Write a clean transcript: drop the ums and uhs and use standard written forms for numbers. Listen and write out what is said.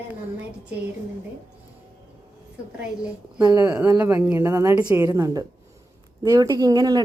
നന്നായിട്ട് ചേരുന്നുണ്ട്. സൂപ്പറായില്ലേ? നല്ല നല്ല ഭംഗിയുണ്ട്, നന്നായിട്ട് ചേരുന്നുണ്ട്. ദേവട്ടിക്ക് ഇങ്ങനെയുള്ള.